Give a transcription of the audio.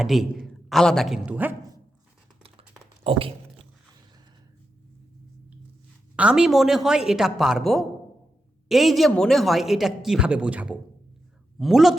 Day, আলাদা কিন্তু, হ্যাঁ। ওকে, আমি মনে হয় এটা পারবো। এই যে মনে হয়, এটা কিভাবে বোঝাবো? মূলত।